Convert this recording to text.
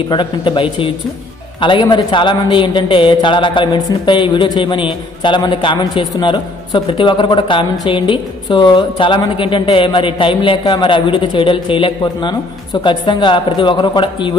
Product అయితే by చేయొచ్చు. అలాగే మరి చాలామంది ఏంటంటే చాలా రకాల మెడిసిన్పై వీడియో చేయమని చాలామంది కామెంట్ చేస్తున్నారు. సో ప్రతి ఒక్కరు కూడా కామెంట్ చేయండి. సో చాలామందికి ఏంటంటే మరి టైం లేక మరి ఆ వీడియో చేయలేకపోతున్నాను. సో ఖచ్చితంగా ప్రతి ఒక్కరు కూడా ఈ